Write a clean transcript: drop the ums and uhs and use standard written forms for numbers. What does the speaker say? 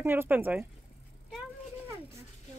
Nie rozpędzaj. Ja mówiłam troszkę.